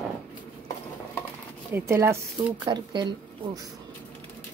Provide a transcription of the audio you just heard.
Este es el azúcar que él usa.